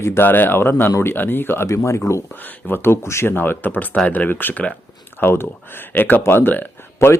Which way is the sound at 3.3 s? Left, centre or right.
Left.